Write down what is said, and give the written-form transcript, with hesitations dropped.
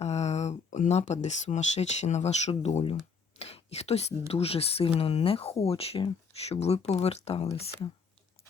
Напади сумасшедші на вашу долю. І хтось дуже сильно не хоче, щоб ви поверталися.